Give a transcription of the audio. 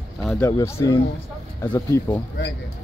that we have seen as a people.